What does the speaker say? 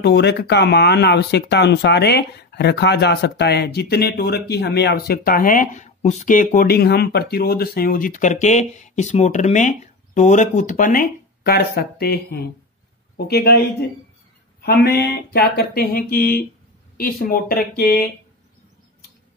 Torque का मान आवश्यकता अनुसार रखा जा सकता है। जितने टॉर्क की हमें आवश्यकता है उसके अकॉर्डिंग हम प्रतिरोध संयोजित करके इस मोटर में टॉर्क उत्पन्न कर सकते हैं। ओके गाइज, हमें क्या करते हैं कि इस मोटर के